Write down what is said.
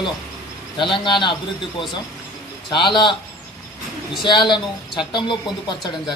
తెలంగాణ అభివృద్ధి కోసం చాలా విషయాలను చట్టంలో పొందుపరచడం జరిగింది.